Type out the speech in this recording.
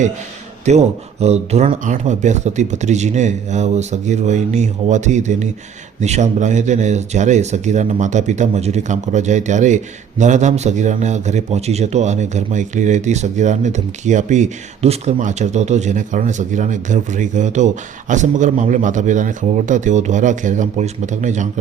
તેઓ ધોરણ 8માં અભ્યાસ કરતી ભત્રીજીને સગીર વયની હોવાથી તેની નિશાન બનાવી હતી અને જ્યારે સગીરાના માતા પિતા મજૂરી કામ કરવા જાય ત્યારે નરાધામ સગીરાના ઘરે પહોંચી જતો અને ઘરમાં એકલી રહેતી સગીરાને ધમકી આપી દુષ્કર્મ આચરતો હતો, જેને કારણે સગીરાને ગર્ભ રહી ગયો હતો. આ સમગ્ર મામલે માતા પિતાને ખબર પડતા તેઓ દ્વારા ખેરગામ પોલીસ મથકને જાણ.